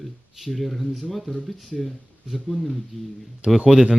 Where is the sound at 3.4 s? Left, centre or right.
Right.